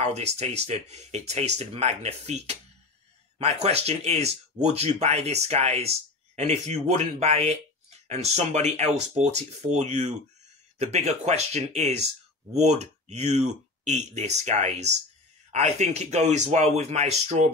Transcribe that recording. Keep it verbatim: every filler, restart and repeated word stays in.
How this tasted. It tasted magnifique. My question is, would you buy this, guys? And if you wouldn't buy it and somebody else bought it for you, the bigger question is, would you eat this, guys? I think it goes well with my strawberry.